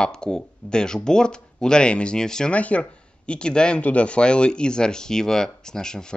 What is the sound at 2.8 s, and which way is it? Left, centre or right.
Speech, left.